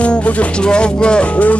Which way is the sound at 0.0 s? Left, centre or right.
Left.